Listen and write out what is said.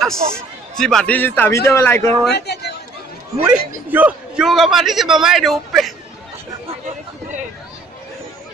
ꯑꯁ, ꯁꯤ ꯄꯥꯔꯇꯤꯁꯤ ꯇꯥꯕꯤꯗꯕ ꯂꯥꯏ ꯈꯨꯔꯨꯝꯃꯣ꯫ ꯃꯣꯏ ꯌꯣꯒ ꯄꯥꯔꯇꯤꯁꯦ ꯃꯃꯥꯏꯗ ꯎꯞꯄꯦ꯫